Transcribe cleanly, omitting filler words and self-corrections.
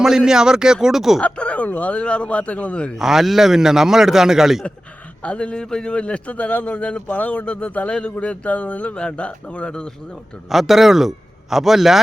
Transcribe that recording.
നമ്മൾ ഇനി അവർക്കേ കൊടുക്കൂ. അത്രേ ഉള്ളൂ, അതിൽ വേറെ മാറ്റങ്ങളൊന്നും വരില്ല. അല്ല പിന്നെ നമ്മളെടുത്താണ് കളി. അതിലിപ്പോൾ 20 ലക്ഷം തരാന്ന് പറഞ്ഞാലും പണം കൊണ്ടുവന്ന് തലയിൽ കൂടി ഇട്ടാന്ന് പറഞ്ഞാലും വേണ്ട, നമ്മുടെ ഇടതുപക്ഷത്തിന് വോട്ടിടും. അത്രേ ഉള്ളൂ. അപ്പോൾ.